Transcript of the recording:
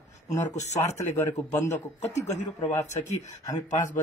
उनीहरूको स्वार्थले गरेको बन्दको कति गहिरो प्रभाव छ कि हामी 5 बजे।